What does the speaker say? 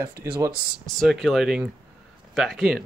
Is what's circulating back in.